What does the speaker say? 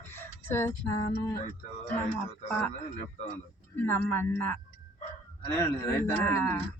So ನಾನು, ನಮ್ಮಪ್ಪ, ನಮ್ಮಣ್ಣ ಎಲ್ಲ.